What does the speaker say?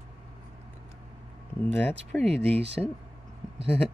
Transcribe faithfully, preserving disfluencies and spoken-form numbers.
That's pretty decent.